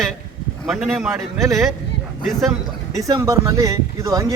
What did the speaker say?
ಮಂಡನೆ ಮಾಡಿದ ಮೇಲೆ ಡಿಸೆಂಬರ್ನಲ್ಲಿ ಇದು.